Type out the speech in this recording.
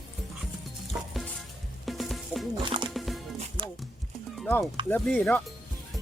ขอบคุณ น้องเลิฟลี่เนาะ